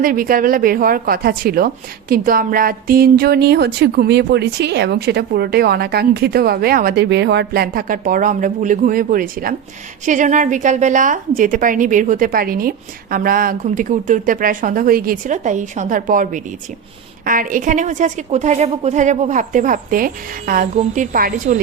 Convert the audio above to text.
আমাদের বিকালবেলা বের হওয়ার কথা ছিল, কিন্তু আমরা তিনজনই হচ্ছে ঘুমিয়ে পড়েছি এবং সেটা পুরোটাই অনাকাঙ্ক্ষিতভাবে। আমাদের বের হওয়ার প্ল্যান থাকার পরও আমরা ভুলে ঘুমিয়ে পড়েছিলাম, সেজন্য আর বিকালবেলা যেতে পারিনি, বের হতে পারিনি। আমরা ঘুম থেকে উঠতে উঠতে প্রায় সন্ধ্যা হয়ে গিয়েছিল, তাই সন্ধ্যার পর বেরিয়েছি। আর এখানে হচ্ছে আজকে কোথায় যাব কোথায় যাব ভাবতে ভাবতে গোমতীর পাড়ে চলে।